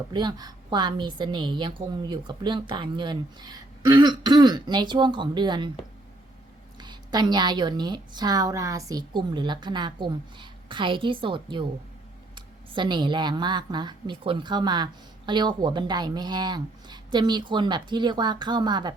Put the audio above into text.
เรื่องความมีเสน่ห์ยังคงอยู่กับเรื่องการเงิน ในช่วงของเดือน กันยายนนี้ ชาวราศีกุมหรือลัคนากุม ใครที่โสดอยู่ เสน่ห์แรงมากนะ มีคนเข้ามาเขาเรียกว่าหัวบันไดไม่แห้ง จะมีคนแบบที่เรียกว่าเข้ามาแบบ